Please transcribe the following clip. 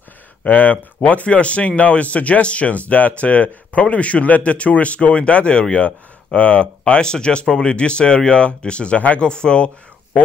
What we are seeing now is suggestions that probably we should let the tourists go in that area. I suggest probably this area. This is the Hagafell.